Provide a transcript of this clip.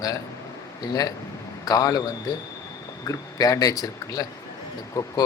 இல்லை காலை வந்து கிரிப் பேண்டேஜ் இருக்குல்ல, இந்த கொக்கோ.